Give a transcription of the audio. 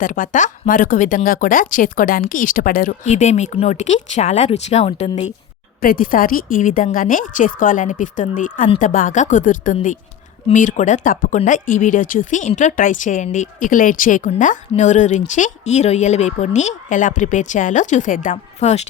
తర్వాత మరొక విధంగా కూడా చేసుకోవడానికి ఇష్టపడరు. ఇదే మీకు నోటికి చాలా రుచిగా ఉంటుంది. ప్రతిసారి ఈ విధంగానే చేసుకోవాలనిపిస్తుంది, అంత బాగా కుదురుతుంది. మీరు కూడా తప్పకుండా ఈ వీడియో చూసి ఇంట్లో ట్రై చేయండి. ఇక లేట్ చేయకుండా నోరూరించి ఈ రొయ్యల వేపుడిని ఎలా ప్రిపేర్ చేయాలో చూసేద్దాం. ఫస్ట్